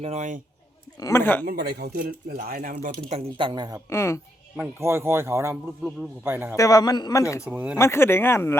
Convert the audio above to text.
ละน้อย มันก็ มันบ่ได้เข้าเทื่อหลายๆนะ มันบ่ตึงตังตึงตังนะครับ มันค่อยๆ เข้านะ ลุบๆๆ เข้าไปนะครับ แต่ว่ามัน เครื่องเสมอนะ มันคือได้งาน